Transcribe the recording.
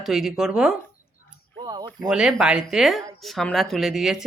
তৈরি করব বলে বাড়িতে শাপলা তুলে দিয়েছে।